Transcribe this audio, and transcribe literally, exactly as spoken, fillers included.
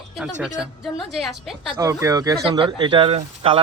কিন্তু আচ্ছা, ভিডিওর জন্য যে আসবে তার জন্য ওকে ওকে সুন্দর। এটার কালার।